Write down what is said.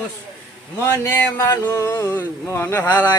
মনে মানুষ মন হারায়।